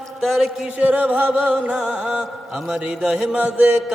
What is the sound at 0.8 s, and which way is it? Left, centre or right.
Music, right.